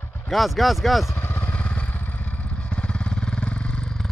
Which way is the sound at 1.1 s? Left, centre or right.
Left.